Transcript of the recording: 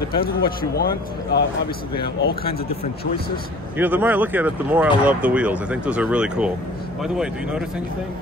Depends on what you want. Obviously, they have all kinds of different choices. You know, the more I look at it, the more I love the wheels. I think those are really cool. By the way, do you notice anything?